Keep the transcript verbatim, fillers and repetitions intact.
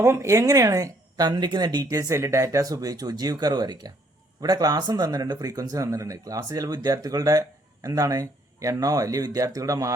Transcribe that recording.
അപ്പം എങ്ങനെയാണ് തന്നിരിക്കുന്ന ഡീറ്റെയിൽസ് അല്ലെങ്കിൽ ഡാറ്റാസ് ഉപയോഗിച്ച് ഒജീവ് കർവ് വരയ്ക്കുക? ഇവിടെ ക്ലാസ്സും തന്നിട്ടുണ്ട്, ഫ്രീക്വൻസി തന്നിട്ടുണ്ട്. ക്ലാസ് ചിലപ്പോൾ വിദ്യാർത്ഥികളുടെ എന്താണ് എണ്ണോ അല്ലെങ്കിൽ വിദ്യാർത്ഥികളുടെ.